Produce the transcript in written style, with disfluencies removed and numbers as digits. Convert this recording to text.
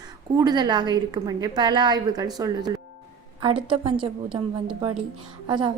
கூடுதலாக இருக்கும் என்று பல ஆய்வுகள் சொல்லுது. அடுத்த பஞ்சபூதம் வந்து வழி. அதாவது.